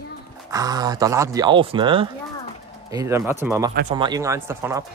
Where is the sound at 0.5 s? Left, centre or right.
Centre.